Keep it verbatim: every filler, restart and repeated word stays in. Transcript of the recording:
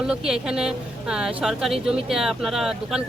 বললো কি এখানে আহ, সরকারি জমিতে আপনারা দোকান।